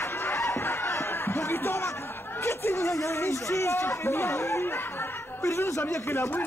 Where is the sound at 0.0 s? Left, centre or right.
Left.